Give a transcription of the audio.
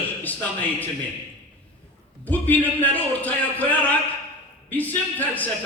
İslam eğitimi. Bu bilimleri ortaya koyarak bizim felsefe.